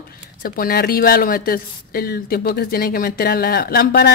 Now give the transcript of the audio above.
Se pone arriba, lo metes el tiempo que se tiene que meter a la lámpara.